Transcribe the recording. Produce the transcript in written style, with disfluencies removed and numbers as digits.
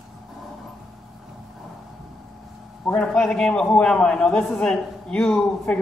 We're going to play the game of Who Am I? Now this isn't you figuring